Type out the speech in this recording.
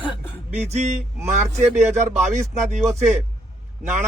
2 માર્ચે 2022ના દિવસે નાણાં.